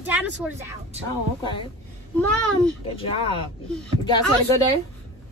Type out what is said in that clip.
Dinosaurs out. Oh, okay. Mom. Good job. You guys had a good day?